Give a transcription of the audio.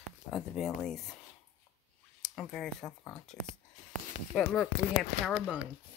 Of the bellies. I'm very self-conscious. But look, we have power buns.